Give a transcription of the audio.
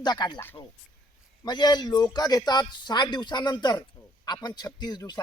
काढला. हो. म्हणजे लोक घेतात 60 दिवसानंतर, आपण 36 दिवसा.